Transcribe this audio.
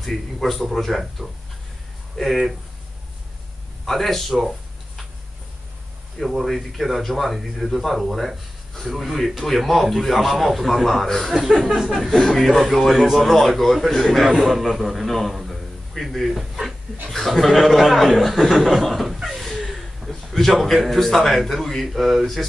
In questo progetto. E adesso io vorrei chiedere a Giovanni di dire due parole, che lui è molto, lui ama molto parlare, lui è proprio logorroico, è peggio di me. Parlatore, no, vabbè. Quindi fammi una domandina. Diciamo che giustamente lui si è